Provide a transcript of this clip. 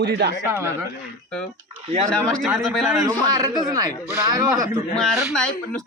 मारतच नाही पण आगाऊ जातो. मारत नाही पण.